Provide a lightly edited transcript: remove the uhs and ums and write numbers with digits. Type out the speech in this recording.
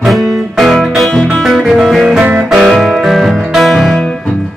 (no speech)